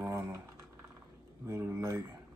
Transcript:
Toronto. A little late.